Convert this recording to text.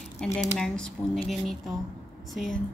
And then, merong spoon na ganito. So, yun.